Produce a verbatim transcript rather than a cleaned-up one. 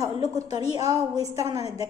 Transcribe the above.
هقول لكم الطريقة واستغنوا عن الدكاترة.